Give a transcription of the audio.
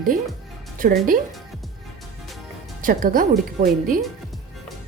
చూడండి, చక్కగా ఉడికిపోయింది.